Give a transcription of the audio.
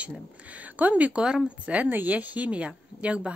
Комбікорм – це не є хімія, як багато.